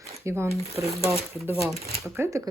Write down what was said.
Іван придбав два пакетики.